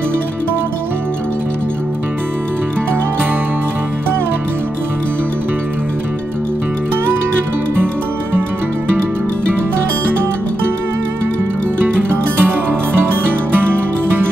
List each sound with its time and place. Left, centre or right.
7.7 s music: right
11.8 s music: right